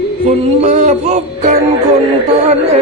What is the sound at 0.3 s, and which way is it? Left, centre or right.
Mantra, right.